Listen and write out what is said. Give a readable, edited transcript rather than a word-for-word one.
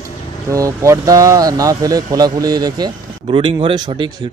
তো পর্দা না ফেলে খোলাখুলি রেখে ব্রুডিং ঘরে সঠিক হিট।